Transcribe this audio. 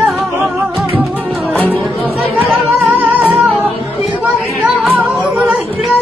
Sé que la veo igual que una estrella.